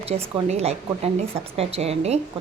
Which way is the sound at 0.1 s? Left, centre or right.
Right.